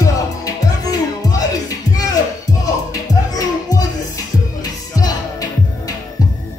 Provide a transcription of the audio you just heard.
Everyone is beautiful. Everyone's a superstar.